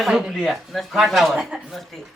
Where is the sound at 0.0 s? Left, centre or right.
Centre.